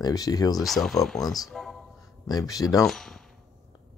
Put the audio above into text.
Maybe she heals herself up once. Maybe she don't.